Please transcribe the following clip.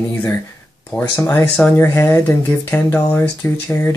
Either pour some ice on your head and give $10 to charity.